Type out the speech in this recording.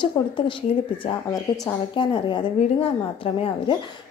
കൊടുത്ത് ശീലിപ്പിച്ചാൽ അവർക്ക് ചവയ്ക്കാൻ അറിയാതെ വിഴുങ്ങാൻ മാത്രമേ അവർ